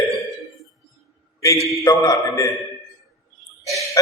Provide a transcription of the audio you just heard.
ပေးတောင်းတာနည်းနည်း။